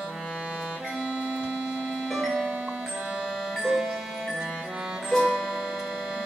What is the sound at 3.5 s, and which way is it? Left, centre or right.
Music, centre.